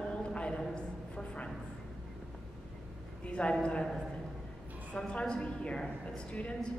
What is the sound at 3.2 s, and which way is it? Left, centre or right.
Speech, left.